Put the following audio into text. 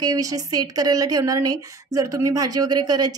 काही विशेष सेट करायला ठेवणार नाही. जर तुम्ही भाजी वगैरे करायची.